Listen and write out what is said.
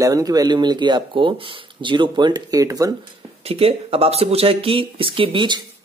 11 की वैल्यू मिल गई आपको 0.81, ठीक है। अब आपसे पूछा है कि इसके बीच